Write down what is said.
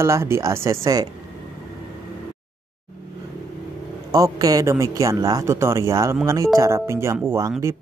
Telah di ACC. Oke, demikianlah tutorial mengenai cara pinjam uang di